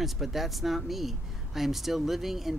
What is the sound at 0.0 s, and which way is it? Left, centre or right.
Speech, centre.